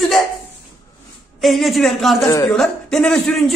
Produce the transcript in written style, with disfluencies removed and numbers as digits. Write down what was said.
De ehliyeti ver kardeş diyorlar. Ben eve sürünce.